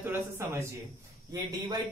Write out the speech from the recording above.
थोड़ा सा समझिए, ये dy।